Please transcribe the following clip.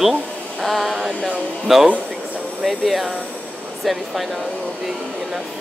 No. No? I don't think so. Maybe a semi-final will be enough.